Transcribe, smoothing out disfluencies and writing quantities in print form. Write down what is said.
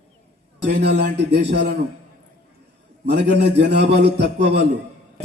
China లాంటి దేశాలను మనకన్నా జనాభాలు తక్కువ వాళ్ళు.